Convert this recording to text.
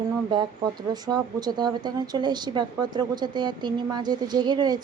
জন্য ব্যাগপত্র সব গুছাতে হবে। তো এখানে চলে এসেছি ব্যাগপত্র গুছাতে। আর তিনি মা যেহেতু জেগে রয়েছে।